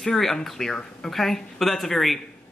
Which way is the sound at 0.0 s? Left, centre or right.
Centre.